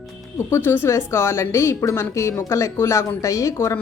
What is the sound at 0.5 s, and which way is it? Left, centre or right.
Speech, left.